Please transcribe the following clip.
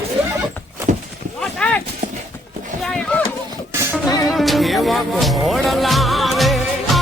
એવા ઘોડલા રે.